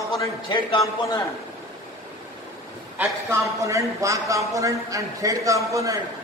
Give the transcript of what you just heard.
Component, Z component, X component, Y component and Z component.